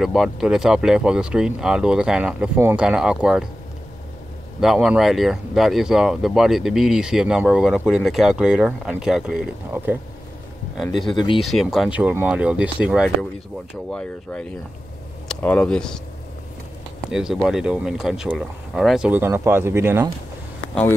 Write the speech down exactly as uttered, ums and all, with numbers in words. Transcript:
The bot to the top left of the screen, although the kind of the phone kind of awkward. That one right there, that is uh, the body, the B D C M number we're gonna put in the calculator and calculate it. Okay, and this is the B C M control module. This thing right here with these bunch of wires right here. All of this is the body domain controller. All right, so we're gonna pause the video now, and we